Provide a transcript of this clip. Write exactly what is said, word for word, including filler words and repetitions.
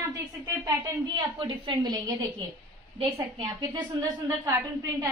आप देख सकते हैं पैटर्न भी आपको डिफरेंट मिलेंगे। देखिए, देख सकते हैं आप कितने सुंदर सुंदर कार्टून प्रिंट।